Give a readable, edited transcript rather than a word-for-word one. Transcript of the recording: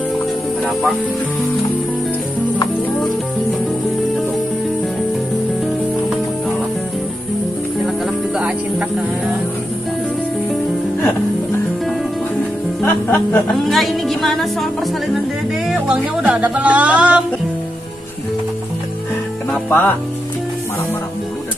Ada apa? Galak. Galak-galak juga cinta kan. Enggak, ini gimana soal persalinan Dede? Uangnya udah ada belum? Kenapa? Marah-marah mulu dari